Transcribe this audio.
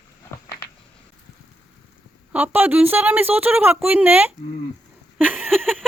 아빠 눈사람이 소주를 갖고 있네.